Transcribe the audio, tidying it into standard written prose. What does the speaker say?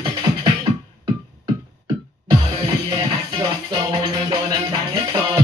너를 이해할 수가 없어. 오늘도 난 당했어.